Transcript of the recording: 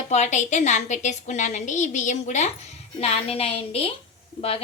పాటు అయితే నానబెట్టేసుకున్నానండి. ఈ బియ్యం కూడా నానినాయండి బాగా.